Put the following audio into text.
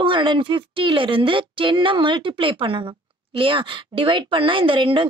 250லேருந்து 10 multiply பண்ணணும் இல்லையா? Divide பண்ணால் இந்த ரெண்டும்.